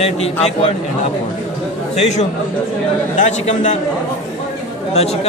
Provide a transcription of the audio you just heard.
Backward and upward. صحیح شو. دا چې کوم ده، دا چې.